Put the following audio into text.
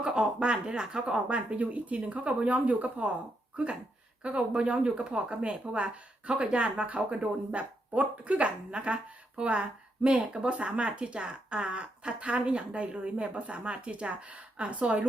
ก็ออกบ้านได้ล่ะเขาก็ออกบ้านไปอยู่อีกทีหนึ่งเขาก็บ่ยอมอยู่กับพ่อคือกัน เขาก็บ่ยอมอยู่กับพ่อกับแม่ เพราะว่าเขาก็ย่านว่าเขาก็โดนแบบปลดคือกันนะคะ เพราะว่าแม่ก็บ่สามารถที่จะ ทัดทานอีหยังได้เลย แม่บ่สามารถที่จะ ซอย